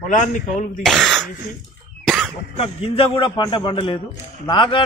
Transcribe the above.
పొలాన్ని కౌలుకు తీసి ఒక్క గింజ కూడా పంట పండలేదు. నాగా.